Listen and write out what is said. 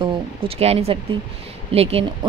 तो कुछ कह नहीं सकती, लेकिन।